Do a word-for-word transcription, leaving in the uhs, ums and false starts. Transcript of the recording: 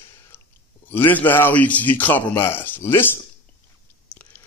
Listen to how he, he compromised. Listen.